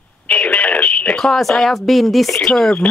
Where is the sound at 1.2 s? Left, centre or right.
Centre.